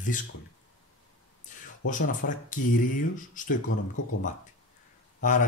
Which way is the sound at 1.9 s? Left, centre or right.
Left.